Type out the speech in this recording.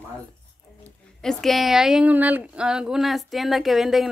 Es que hay en algunas tiendas que venden.